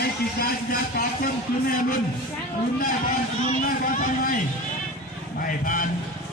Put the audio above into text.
กิจยากิจยาต่อคนคืนให้อรุณอรุณได้บอลอรุณได้บอลทำไง ไม่ผ่าน